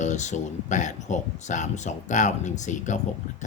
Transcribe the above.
0863291496